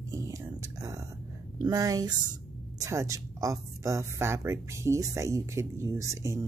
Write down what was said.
And a nice touch of the fabric piece that you could use in